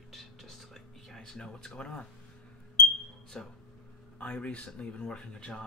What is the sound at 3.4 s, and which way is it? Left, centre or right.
Speech, centre.